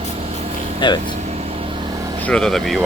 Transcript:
Evet. Şurada da bir yuva.